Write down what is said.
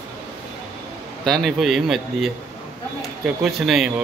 તાની કોઈ હિંમત દઈએ કે કુછ નહીં હો.